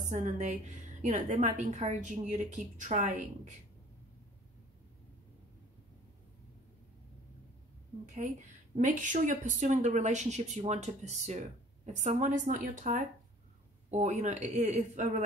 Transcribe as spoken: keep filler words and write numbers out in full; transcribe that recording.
And they, you know, they might be encouraging you to keep trying. Okay, make sure you're pursuing the relationships you want to pursue. If someone is not your type, or, you know, if a